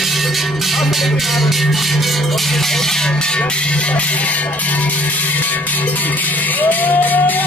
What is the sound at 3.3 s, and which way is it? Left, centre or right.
Speech, left.